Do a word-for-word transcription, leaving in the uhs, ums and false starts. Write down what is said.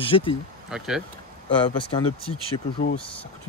G T I. Ok. Euh, parce qu'un optique chez Peugeot, ça coûte